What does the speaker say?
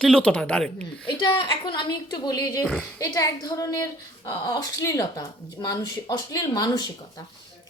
Direct. এটা এখন আমি একটু বলি যে এটা এক ধরনের অশ্লীলতা, অশ্লীল মানসিকতা।